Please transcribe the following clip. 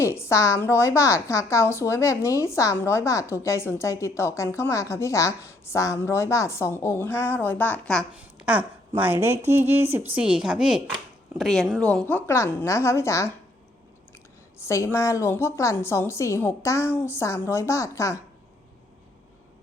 300 บาทค่ะ เก่าสวยแบบนี้ 300 บาทถูกใจสนใจติดต่อกันเข้ามาค่ะพี่คะ300 บาท 2 องค์ 500 บาทค่ะอ่ะหมายเลขที่ 24 ค่ะพี่ เหรียญหลวงพ่อกลั่นนะคะพี่จ๋า เสมาหลวงพ่อกลั่น 2469 300 บาทค่ะ